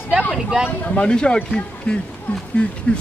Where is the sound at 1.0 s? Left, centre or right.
Centre.